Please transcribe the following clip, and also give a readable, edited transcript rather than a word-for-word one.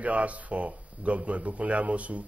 Asked for Governor Ibikunle Amosun.